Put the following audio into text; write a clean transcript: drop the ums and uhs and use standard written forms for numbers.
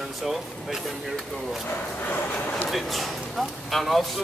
And so they came here to teach. And also.